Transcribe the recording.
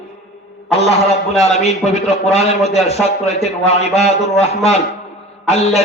আল্লাহ রাব্বুল আলামিন পবিত্র কোরআনের মধ্যে ইরশাদ করেছেন, ওয়া ইবাদুর রহমান।